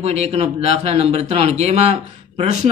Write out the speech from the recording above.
1નો દાખલા નંબર 3 કે એમાં પ્રશ્ન.